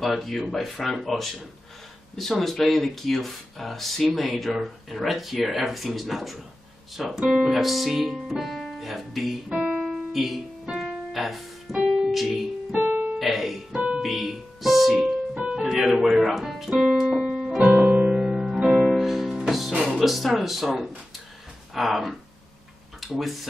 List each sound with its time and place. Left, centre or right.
0.0 s speech: centre
2.4 s speech: centre
7.6 s speech: centre
9.5 s piano: right
9.8 s music: centre
13.2 s speech: centre
13.7 s music: right
14.0 s speech: centre
15.0 s keyboard: centre
15.7 s speech: centre
16.9 s music: centre
17.6 s music: right; by 19.7 s centre
19.7 s speech: centre